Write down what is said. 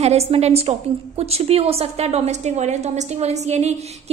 Harassment and stalking, कुछ भी हो सकता है। डोमेस्टिक वायलेंस ये नहीं कि